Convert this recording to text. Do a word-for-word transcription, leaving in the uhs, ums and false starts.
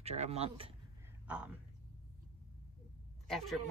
After a month, um, after.